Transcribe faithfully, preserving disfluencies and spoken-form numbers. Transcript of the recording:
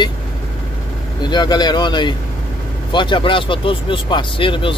Entendeu? A galerona aí. Forte abraço para todos os meus parceiros, meus